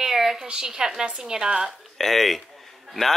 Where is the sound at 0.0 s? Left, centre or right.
Centre.